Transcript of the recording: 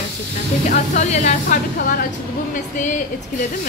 Gerçekten. Peki atölyeler, fabrikalar açıldı. Bu mesleği etkiledi mi?